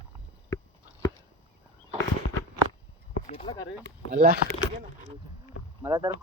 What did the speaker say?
घेतला का रे? मला तर.